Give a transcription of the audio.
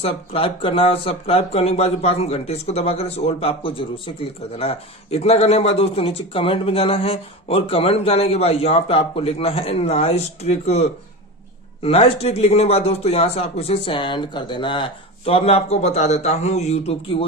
Subscribe करना है। Subscribe करने के बाद जो पास में घंटे इसको दबाकर इस ऑल पे आपको जरूर से क्लिक कर देना है। इतना करने के बाद दोस्तों नीचे कमेंट में जाना है और कमेंट में जाने के बाद यहाँ पे आपको लिखना है nice trick. Nice trick लिखने के बाद दोस्तों यहाँ से आपको इसे सेंड कर देना है। तो अब मैं आपको बता देता हूँ यूट्यूब की वो।